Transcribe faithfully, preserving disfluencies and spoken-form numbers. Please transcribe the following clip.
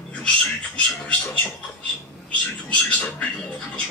Eu sei que você não está na sua casa. Sei que você está bem longe da sua.